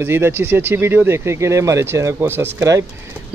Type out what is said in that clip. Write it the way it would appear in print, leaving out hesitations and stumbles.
मज़ीद अच्छी से अच्छी वीडियो देखने के लिए हमारे चैनल को सब्सक्राइब।